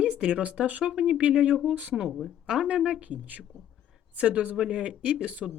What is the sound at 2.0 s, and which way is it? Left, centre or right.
Speech, centre.